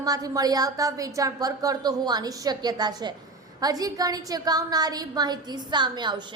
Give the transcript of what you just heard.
માંથી મળી આવતા વેચાણ પર કરતો હોવાની શક્યતા છે. હજી ઘણી ચોંકાવનારી માહિતી સામે આવશે.